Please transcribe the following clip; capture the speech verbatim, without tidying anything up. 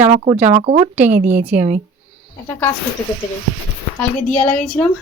জামা কাপড় জামা কাপড় টেঙে দিয়েছি আমি। একটা কাজ করতে করতে যাই, কালকে দিয়া লাগিয়েছিলাম।